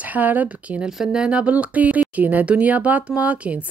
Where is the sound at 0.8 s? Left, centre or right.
Centre.